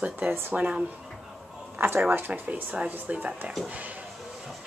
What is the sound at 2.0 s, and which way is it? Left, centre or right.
Speech, right.